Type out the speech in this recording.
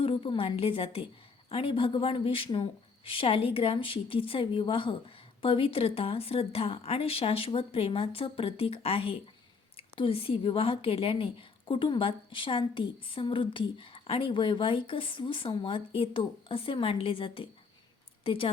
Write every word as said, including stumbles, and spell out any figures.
रूप मानले जाते आणि भगवान विष्णू शालिग्रामशी तिचा विवाह पवित्रता, श्रद्धा आणि शाश्वत प्रेमाचं प्रतीक आहे. तुलसी विवाह केल्याने कुटुंबात शांती, समृद्धी आणि वैवाहिक सुसंवाद येतो असे मानले जाते. त्याच्या.